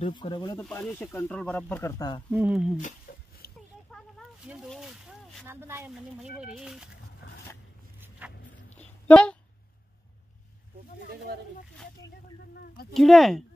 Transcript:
Drip करे बोले तो पानी से कंट्रोल बराबर करता है। कीड़े।